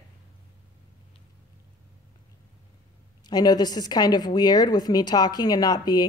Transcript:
I know this is kind of weird with me talking and not being